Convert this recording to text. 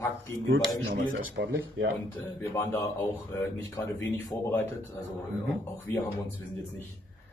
Gegen den Ball gespielt. Sehr sportlich, ja. Und wir waren da auch nicht gerade wenig vorbereitet. Also auch wir haben uns, wir sind jetzt nicht